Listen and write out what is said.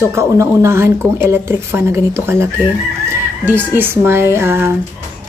So, kauna-unahan kong electric fan na ganito kalaki. This is my